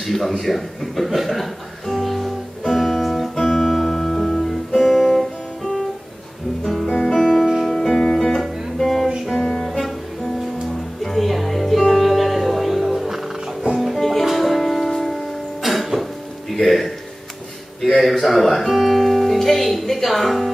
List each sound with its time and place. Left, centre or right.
0.0 s a man's voice: centre
2.0 s music: centre
4.5 s guitar: centre
7.1 s music: centre
8.8 s music: centre
9.4 s music: left
9.7 s music: centre
11.1 s music: centre
13.9 s music: centre